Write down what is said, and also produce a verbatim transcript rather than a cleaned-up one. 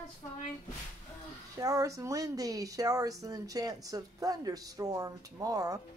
That's fine. Showers and windy. Showers and chance of thunderstorm tomorrow.